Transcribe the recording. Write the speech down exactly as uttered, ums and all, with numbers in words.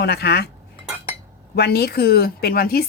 นะคะ วันนี้คือเป็นวันที่